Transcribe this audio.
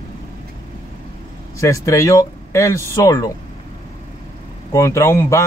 Se estrelló él solo contra un